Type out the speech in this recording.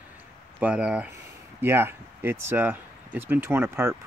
But yeah, it's been torn apart.